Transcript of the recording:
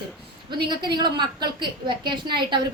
അപ്പോൾ നിങ്ങൾക്ക് നിങ്ങളെ മക്കൾക്ക് വെക്കേഷനായിട്ട് അവർ.